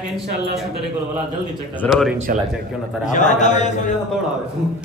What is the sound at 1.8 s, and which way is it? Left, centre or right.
Speech, centre.